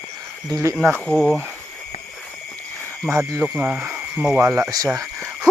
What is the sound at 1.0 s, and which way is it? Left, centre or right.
Speech, centre.